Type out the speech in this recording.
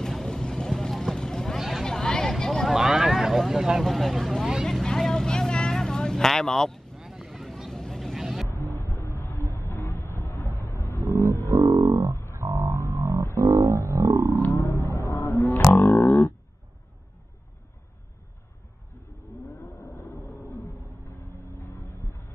2-1.